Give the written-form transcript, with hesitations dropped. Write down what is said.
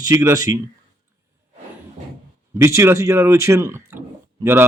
বৃশ্চিক রাশি যারা রয়েছেন, যারা